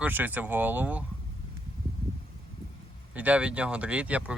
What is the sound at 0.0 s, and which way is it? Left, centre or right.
Speech, centre.